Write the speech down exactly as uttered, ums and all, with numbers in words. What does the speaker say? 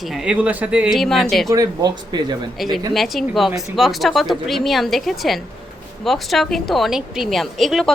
হ্যাঁ, এগুলোর সাথে এই ম্যাচিং করে বক্স পেয়ে যাবেন। এই যে ম্যাচিং বক্স, বক্সটা কত প্রিমিয়াম দেখেছেন? বক্সটাও কিন্তু অনেক প্রিমিয়াম। এগুলো।